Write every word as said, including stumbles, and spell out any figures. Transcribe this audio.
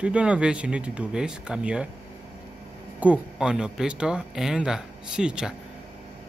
To download this, you need to do this. Come here, go on your Play Store and uh, search.